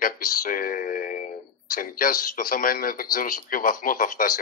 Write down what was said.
Κάποιες ξενοικιάσεις. Το θέμα είναι δεν ξέρω σε ποιο βαθμό θα φτάσει.